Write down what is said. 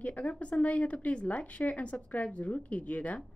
अगर पसंद आई है तो please like, share and subscribe ज़रूर कीजिएगा।